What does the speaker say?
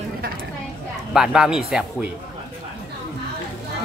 บ้านบ่าวมีแซ่บคุย